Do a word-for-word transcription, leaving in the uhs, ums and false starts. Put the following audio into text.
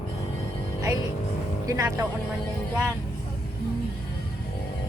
Ay, tinatawan man yan dyan. Hmm.